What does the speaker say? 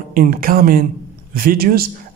In coming videos.